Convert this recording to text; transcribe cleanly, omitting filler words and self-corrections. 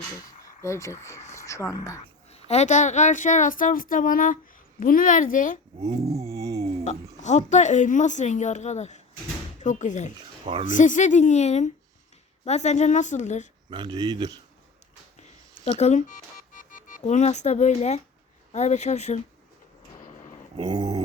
Verecek şu anda. Evet arkadaşlar, Hasan Usta bana bunu verdi. Oo, Hatta elmas rengi arkadaş. Çok güzel. Parlıyor. Sesi dinleyelim. Ben sence nasıldır? Bence iyidir. Bakalım. Kornası da böyle. Hadi çalışın. Oo.